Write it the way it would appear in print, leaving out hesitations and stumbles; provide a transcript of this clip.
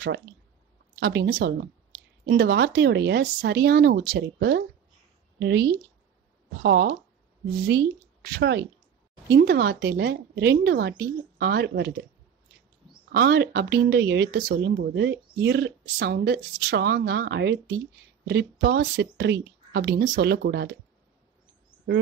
அப்படின்னு சொல்லணும். இந்த வார்த்தையுடைய சரியான உச்சரிப்பு ரிபாசிட்ரி. இந்த வார்த்தையில் ரெண்டு வாட்டி ஆர் வருது. ஆர் அப்படின்ற எழுத்தை சொல்லும்போது இர் சவுண்டு ஸ்ட்ராங்காக அழுத்தி ரிப்பாசிட்ரி அப்படின்னு சொல்லக்கூடாது.